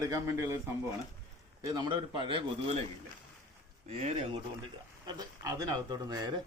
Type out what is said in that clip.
എടുക്കാൻ വേണ്ടിയുള്ളൊരു സംഭവമാണ്. ഇത് നമ്മുടെ ഒരു പഴയ കൊതുകുലയൊക്കെ ഇല്ലേ, നേരെ അങ്ങോട്ട് കൊണ്ടിടുക. അത് അതിനകത്തോട്ട് നേരെ.